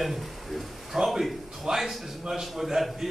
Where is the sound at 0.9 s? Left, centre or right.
Centre.